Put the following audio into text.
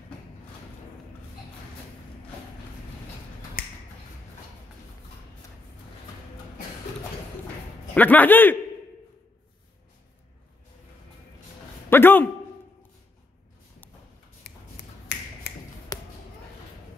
لك مهدي، طقهم.